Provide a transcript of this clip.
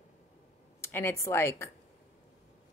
And it's like